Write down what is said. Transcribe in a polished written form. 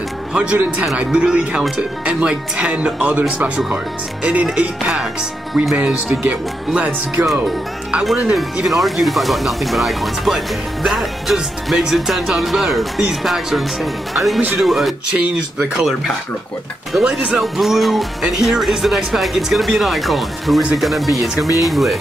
110, I literally counted. And like 10 other special cards. And in 8 packs, we managed to get one. Let's go. I wouldn't have even argued if I got nothing but icons, but that just makes it 10 times better. These packs are insane. I think we should do a change the color pack real quick. The light is now blue, and here is the next pack. It's gonna be an icon. Who is it gonna be? It's gonna be English.